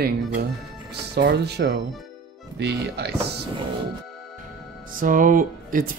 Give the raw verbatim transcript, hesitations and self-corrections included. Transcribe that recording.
The star of the show, the ice mold. So it's